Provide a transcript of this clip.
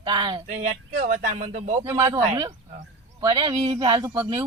તાણ. તો હેટ કે હવે તાર મને તો બહુ ને મારું વાપર્યું? હા. પડ્યા 20 રૂપિયા હાલ તો પગ નહીં.